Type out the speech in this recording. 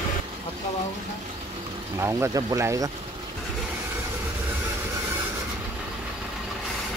आप कब आओगे साहब? आऊँगा जब बुलाएगा।